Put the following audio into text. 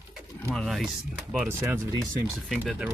I don't know, by the sounds of it, he seems to think that they're